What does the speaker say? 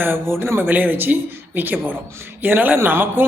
போட்டு நம்ம விளைய வச்சு விற்க போகிறோம். இதனால் நமக்கும்.